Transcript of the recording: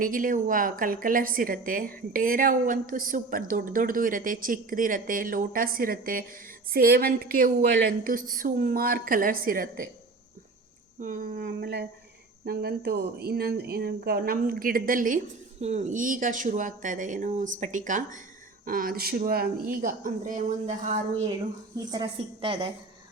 ನೇಗಿಲೆ ಹೂವು ಕಲರ್ಸ್ ಇರುತ್ತೆ. ಡೇರಾ ಹೂವಂತೂ ಸೂಪರ್, ದೊಡ್ಡ ದೊಡ್ಡದು ಇರುತ್ತೆ, ಚಿಕ್ಕದಿರುತ್ತೆ, ಲೋಟಸ್ ಇರುತ್ತೆ. ಸೇವಂತಿಗೆ ಹೂವಲ್ಲಂತೂ ಸುಮಾರು ಕಲರ್ಸ್ ಇರುತ್ತೆ. ಆಮೇಲೆ ನನಗಂತೂ ಇನ್ನೊಂದು ನಮ್ಮ ಗಿಡದಲ್ಲಿ ಈಗ ಶುರು ಆಗ್ತಾಯಿದೆ ಏನೋ ಸ್ಫಟಿಕ. ಅದು ಶುರು ಈಗ ಅಂದರೆ ಒಂದು 6 7 ಈ ಥರ ಸಿಗ್ತಾಯಿದೆ.